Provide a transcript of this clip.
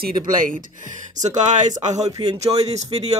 See the blade. So guys, I hope you enjoy this video.